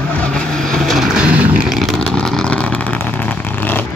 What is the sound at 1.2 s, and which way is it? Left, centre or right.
Vehicle, centre.